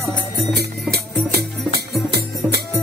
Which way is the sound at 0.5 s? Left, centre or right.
Right.